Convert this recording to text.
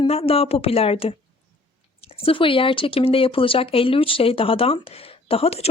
Daha popülerdi. Sıfır yerçekiminde yapılacak 53 şey dahadan daha da çok.